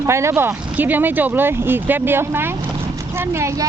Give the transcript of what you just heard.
ไปแล้วบอกคลิปยังไม่จบเลย อีกแป๊บเดียว ไหม ถ้าเหนื่อยยาย